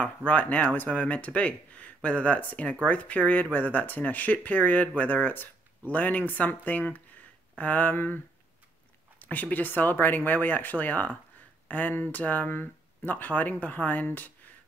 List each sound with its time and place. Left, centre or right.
0.0 s speech: left
9.2 s speech: left